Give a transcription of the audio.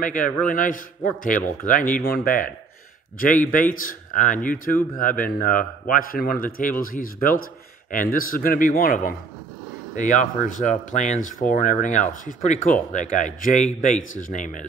Make a really nice work table because I need one bad. Jay Bates on YouTube. I've been watching one of the tables he's built, and this is going to be one of them that he offers plans for and everything else. He's pretty cool, that guy. Jay Bates, his name is.